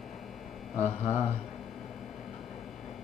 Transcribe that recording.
Aha.